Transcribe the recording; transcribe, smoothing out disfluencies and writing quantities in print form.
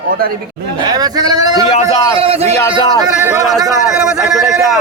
2000, 2000, 2000, 100 টাকা।